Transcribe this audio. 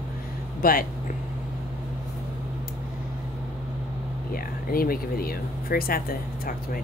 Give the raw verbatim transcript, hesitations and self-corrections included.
But yeah, I need to make a video. First I have to talk to my